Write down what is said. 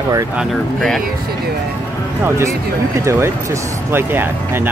Or on her crack. You should do it. No, just you could do it. Just like that. And